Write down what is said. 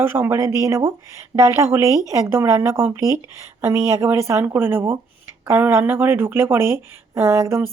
সম্বারে দিয়ে নেবো। ডালটা হলেই একদম রান্না কমপ্লিট। আমি একেবারে স্নান করে নেব, কারণ রান্নাঘরে ঢুকলে পরে একদম।